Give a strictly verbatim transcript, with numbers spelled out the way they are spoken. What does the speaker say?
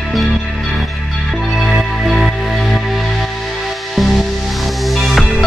(no speech)